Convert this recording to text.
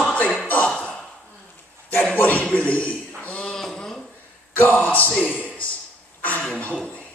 Something other than what he really is. God says, I am holy.